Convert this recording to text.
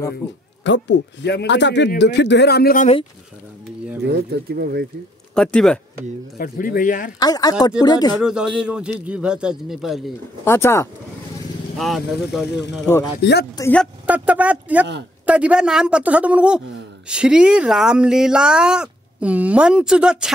गप्पू। अच्छा, फिर दुहे रामलीला कहाँ भई? कत्ती भई? कटपुड़ी भई यार। आई कटपुड़ी के। अच्छा। यत तत्तपा यत तदिबा नाम पत्तो छ तुमको? श्री रामलीला मंच जो।